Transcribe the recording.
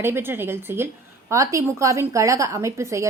நடைபெற்ற நிகழ்ச்சியில் அதிமுகவின் கழக அமைப்பு செயலர்.